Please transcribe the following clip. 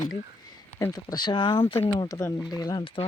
ఎంత ప్రశాంతంగా ఉంటుందండి ఇలాంటి.